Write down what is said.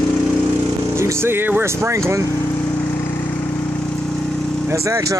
You can see here we're sprinkling. That's actually